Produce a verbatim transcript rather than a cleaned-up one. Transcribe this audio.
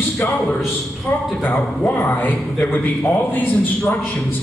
Scholars talked about why there would be all these instructions.